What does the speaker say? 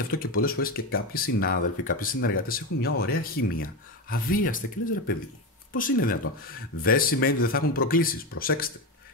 Αυτό και πολλές φορές και κάποιοι συνάδελφοι, κάποιοι συνεργάτες έχουν μια ωραία χημεία. Αβίαστα και λες, ρε παιδί μου, πώς είναι δυνατόν; Δεν σημαίνει ότι δεν θα έχουν προκλήσεις. Προσέξτε.